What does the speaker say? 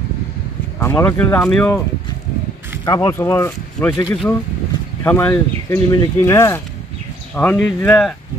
আমারও কিন্তু আমিও কাপড় চোপড় রয়েছে কিছু সামাই কিনি মিনি কিনে এখন নিজে।